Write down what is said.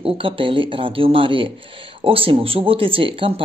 U kapeli Radio Marije. Osim u Subotici,